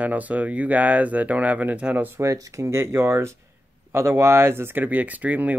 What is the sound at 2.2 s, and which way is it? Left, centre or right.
Speech, right.